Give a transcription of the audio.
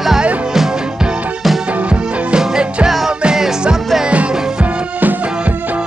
Life. Hey, tell me something.